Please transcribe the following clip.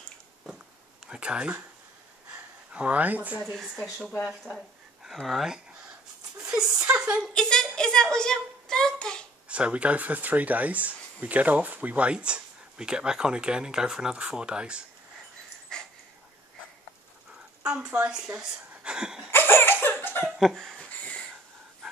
Okay. All right. My bloody special birthday. All right. For 7. Is that was your birthday? So we go for 3 days. We get off, we wait, we get back on again and go for another 4 days. I'm priceless.